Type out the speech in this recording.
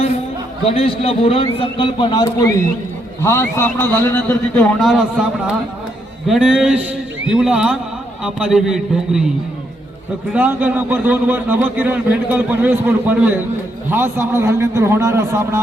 Ganesh club Uran संकल्प नारपोली. हा सामना झाल्यानंतर तिथे होणारा सामना गणेश दिवला अंबादेवी डोंगरी. तर क्रीडांगण नंबर 2 वर नवकिरण भेंडखळ पनवेल स्पोर्ट पनवेल. हा सामना झाल्यानंतर होणारा सामना.